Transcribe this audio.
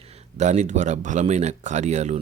దాని ద్వారా బలమైన కార్యాలు.